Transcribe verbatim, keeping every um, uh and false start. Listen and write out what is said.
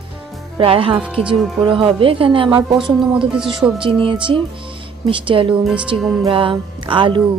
প্রায় হাফ কেজির উপরে হবে। এখানে আমার পছন্দ মতো কিছু সবজি নিয়েছি, মিষ্টি আলু, মিষ্টি কুমড়া, আলু।